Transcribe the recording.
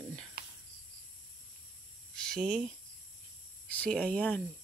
See? See, ayan.